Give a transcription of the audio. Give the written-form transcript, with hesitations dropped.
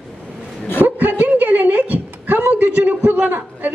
Bu kadim gelenek kamu gücünü kullanarak.